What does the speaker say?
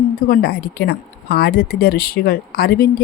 കൊണ്ടായിരിക്കണം ഭാരതത്തിലെ ഋഷികൾ അറിവിന്റെ